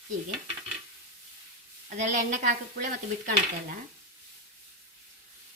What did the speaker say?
ಹೀಗೆ ಅದೆಲ್ಲ ಎಣ್ಣೆಗೆ ಹಾಕಿದ ಕೂಡಲೇ ಮತ್ತೆ ಬಿಟ್ಕೊಳತ್ತೆ ಎಲ್ಲ.